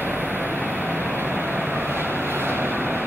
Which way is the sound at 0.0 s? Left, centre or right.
Right.